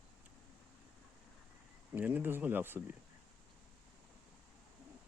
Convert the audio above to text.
Я не дозволяв собі.